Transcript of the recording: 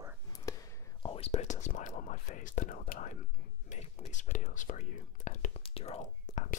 Always puts a smile on my face to know that I'm making these videos for you, and you're all absolutely.